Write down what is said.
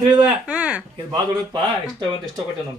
ಇದು ಭಾಳ ದೊಡ್ಡದಪ್ಪ, ಇಷ್ಟ ಒಂದು ಇಷ್ಟ ಕೊಟ್ಟೆ ನಮ್ಗೆ.